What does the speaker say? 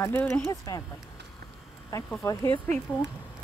My dude and his family. Thankful for his people.